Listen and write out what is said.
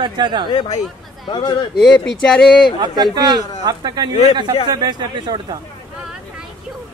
अच्छा था। ए भाई। ए पीछे रे। अब तक का न्यू ईयर का सबसे बेस्ट एपिसोड था। Thank you.